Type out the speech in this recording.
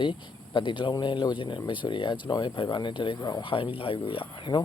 ပတ်တီတစ်လုံးနဲ့လိုချင်တဲ့မိတ်ဆွေတွေကကျွန်တော်ရဲ့ Viber နဲ့ Telegram ကို hi ပြီးလာယူလို့ရပါတယ်နော်။